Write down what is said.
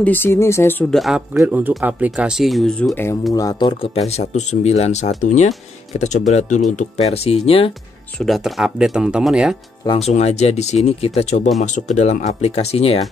Di sini saya sudah upgrade untuk aplikasi Yuzu Emulator ke versi 191-nya. Kita coba lihat dulu untuk versinya. Sudah terupdate teman-teman ya. Langsung aja di sini kita coba masuk ke dalam aplikasinya ya.